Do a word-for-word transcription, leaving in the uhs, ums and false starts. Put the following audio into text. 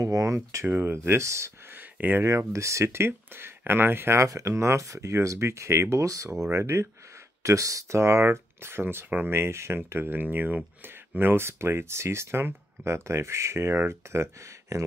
Move on to this area of the city, and I have enough U S B cables already to start transformation to the new Mills plate system that I've shared uh, in.